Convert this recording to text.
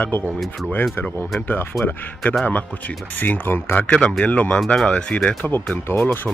Algo con influencer o con gente de afuera, que está más cochina. Sin contar que también lo mandan a decir esto porque en todos los